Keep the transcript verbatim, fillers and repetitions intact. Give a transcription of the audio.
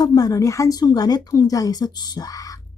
천만 원이 한순간에 통장에서 쫙.